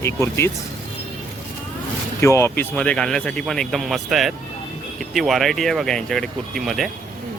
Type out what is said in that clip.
ही कुर्तीज किंवा ऑफिसमध्ये घालण्यासाठी पण एकदम मस्त आहेत. किती व्हरायटी आहे बघा यांच्याकडे कुर्तीमध्ये.